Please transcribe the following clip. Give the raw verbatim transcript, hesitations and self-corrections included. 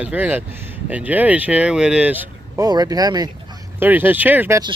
Very nice. And Jerry's here with his, oh, right behind me, thirty. His chairs match his